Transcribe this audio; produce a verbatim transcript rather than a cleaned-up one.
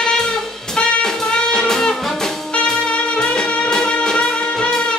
(no speech)